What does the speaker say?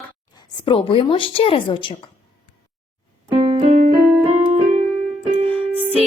Спробуємо ще разочок. Сі.